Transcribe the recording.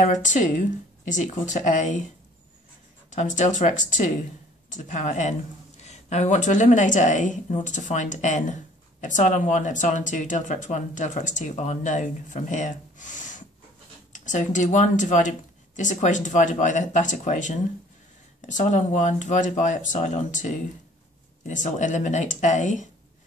Error 2 is equal to A times delta x2 to the power n. Now we want to eliminate A in order to find n. Epsilon 1, epsilon 2, delta x1, delta x2 are known from here. So we can do 1 divided, this equation divided by that equation, epsilon 1 divided by epsilon 2, this will eliminate A.